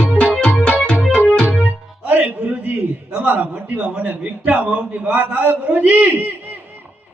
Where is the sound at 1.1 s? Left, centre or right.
Left.